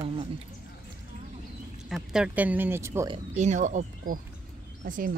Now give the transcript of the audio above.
After 10 minutes po, ino-off ko. Kasi